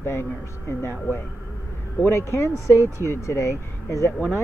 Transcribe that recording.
Bangers in that way. But what I can say to you today is that when I